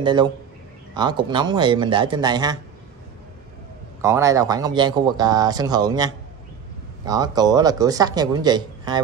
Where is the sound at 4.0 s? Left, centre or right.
Centre.